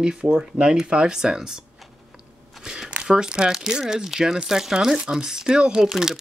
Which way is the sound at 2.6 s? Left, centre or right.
Centre.